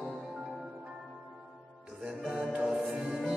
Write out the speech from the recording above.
Dove è andato a finire?